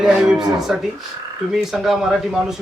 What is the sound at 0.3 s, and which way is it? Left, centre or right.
Speech, centre.